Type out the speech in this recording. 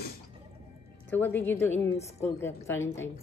So what did you do in school, Valentine's?